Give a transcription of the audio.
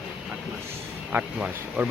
8 মাস। 8 মাস। ওর।